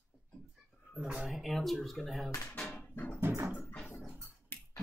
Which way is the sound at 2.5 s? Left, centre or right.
Left.